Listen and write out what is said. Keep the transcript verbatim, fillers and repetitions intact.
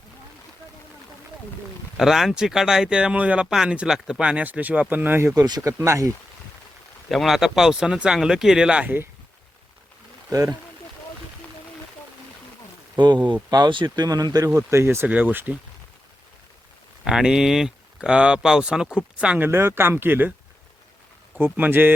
रान चिकाट आहे, त्यामुळे याला पाणीच लागतं. पाणी असल्याशिवाय आपण हे करू शकत नाही. त्यामुळे आता पावसानं चांगलं केलेलं आहे. तर हो हो पाऊस येतोय म्हणून तरी होतंय हे सगळ्या गोष्टी. आणि अं, पावसानं खूप चांगलं काम केलं, खूप म्हणजे.